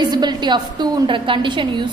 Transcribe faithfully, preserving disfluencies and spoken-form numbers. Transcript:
Divisibility of டூன்ற condition use.